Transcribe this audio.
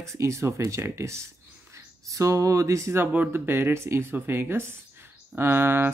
Esophagitis. So this is about the Barrett's esophagus.